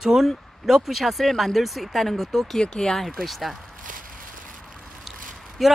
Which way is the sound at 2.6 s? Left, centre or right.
Centre.